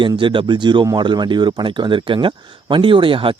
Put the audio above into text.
500 model வண்டி விற்பனைக்கு வந்திருக்குங்க. வண்டியுடைய.